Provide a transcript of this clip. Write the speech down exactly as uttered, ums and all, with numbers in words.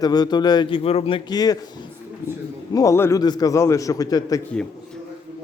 Виготовляють їх виробники. Ну, але люди сказали, що хочуть такі.